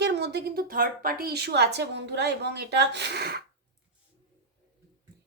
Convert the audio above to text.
মধ্যে কিন্তু third party issue আছে বন্ধুরা, এবং এটা।